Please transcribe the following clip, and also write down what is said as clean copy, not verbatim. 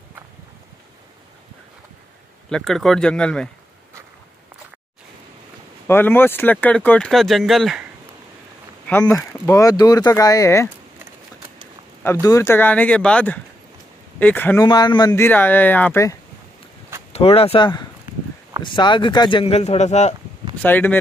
लक्कड़कोट जंगल में। ऑलमोस्ट लक्कड़कोट का जंगल हम बहुत दूर तक आए हैं। अब दूर तक आने के बाद एक हनुमान मंदिर आया है यहाँ पे। थोड़ा सा साग का जंगल थोड़ा सा साइड में।